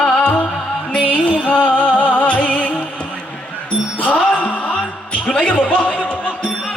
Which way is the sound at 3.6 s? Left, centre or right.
Left.